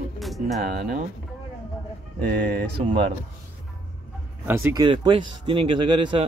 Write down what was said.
Nada, ¿no? Es un bardo. Así que después tienen que sacar esa.